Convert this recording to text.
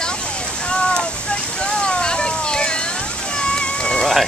Oh, good girl. All right.